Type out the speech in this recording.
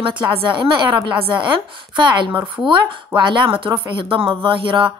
العزائم، ما إعراب العزائم؟ فاعل مرفوع وعلامة رفعه الضمة الظاهرة.